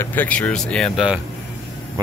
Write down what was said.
Pictures, and.